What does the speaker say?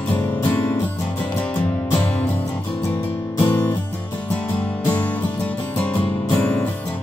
(no speech)